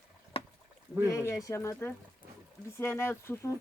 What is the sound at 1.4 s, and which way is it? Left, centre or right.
Speech, left.